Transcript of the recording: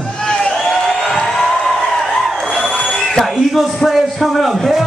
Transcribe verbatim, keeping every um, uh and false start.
Got Eagles players coming up. Hell.